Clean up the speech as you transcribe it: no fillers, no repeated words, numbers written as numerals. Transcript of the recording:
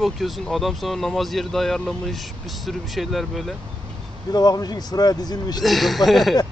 Bakıyorsun adam sana namaz yeri de ayarlamış, bir sürü bir şeyler böyle. Bir de bakmışsın sıraya dizilmiş.